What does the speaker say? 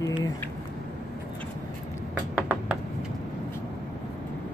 Yeah.